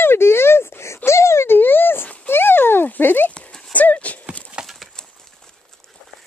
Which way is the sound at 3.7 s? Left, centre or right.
Left.